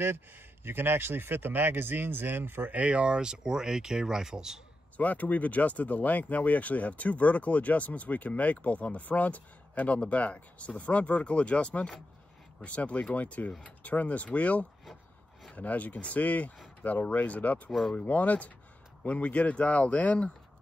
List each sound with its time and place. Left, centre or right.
0.7 s speech: right
2.7 s speech: right; by 4.6 s centre
4.9 s speech: left
17.6 s speech: centre
18.0 s speech: left